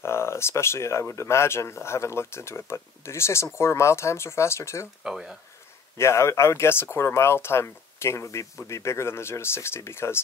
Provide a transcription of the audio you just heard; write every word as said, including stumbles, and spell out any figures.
Uh, especially, I would imagine, I haven't looked into it, but did you say some quarter mile times were faster too? Oh, yeah. Yeah, I would, I would guess the quarter mile time gain would be would be bigger than the zero to sixty because